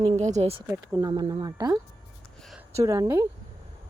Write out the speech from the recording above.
చేసి పెట్టుకున్నాం అన్నమాట. చూడండి.